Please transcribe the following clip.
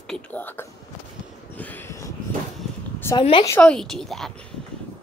Good luck. So make sure you do that.